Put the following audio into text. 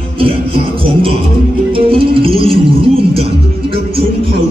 และหาของป่า โดยอยู่ร่วมกันกับชนเผ่า